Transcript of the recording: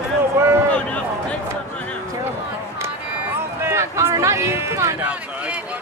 Terrible call. Come on, Connor, not you. Come on.